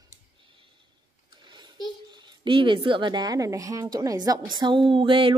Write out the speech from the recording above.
Đi về dựa vào đá này này, hang chỗ này rộng sâu ghê luôn.